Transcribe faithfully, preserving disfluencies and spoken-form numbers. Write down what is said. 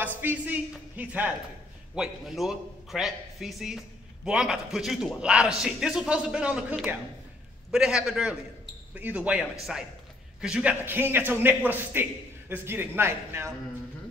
Feces, he tired of it. Wait, manure, crap, feces. Boy, I'm about to put you through a lot of shit. This was supposed to have been on the cookout, but it happened earlier. But either way, I'm excited. Because you got the king at your neck with a stick. Let's get ignited now. Mm-hmm.